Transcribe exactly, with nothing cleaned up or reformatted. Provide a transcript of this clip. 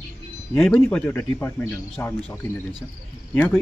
यहीँ पनि कतिवटा डिपार्टमेन्टहरू सार्नु सकिने रहेछ। यहाँको।